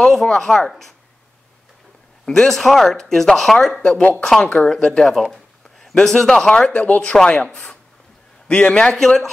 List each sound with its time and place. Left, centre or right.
0.1 s speech: centre
2.2 s speech: centre
3.8 s speech: left
4.2 s speech: centre
5.0 s a sound: centre
5.9 s speech: centre
6.7 s speech: left
8.9 s speech: centre